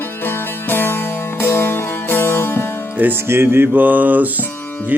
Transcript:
Eski libas.